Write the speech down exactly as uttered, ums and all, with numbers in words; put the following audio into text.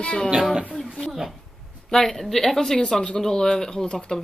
Så Nei, du, jeg kan synge en sang, så kan du holde, holde takta.